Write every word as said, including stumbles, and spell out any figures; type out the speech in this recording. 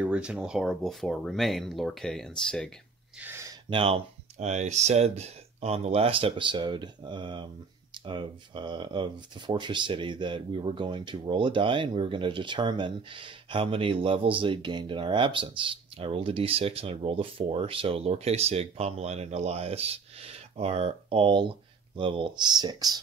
Original Horrible Four remain, Lorque and Sig. Now, I said on the last episode um, of, uh, of the Fortress City that we were going to roll a die and we were going to determine how many levels they'd gained in our absence. I rolled a d six and I rolled a four, so Lorque, Sig, Pomeline, and Elias are all level six.